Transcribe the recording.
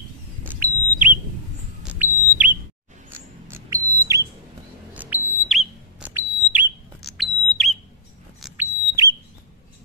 (no speech)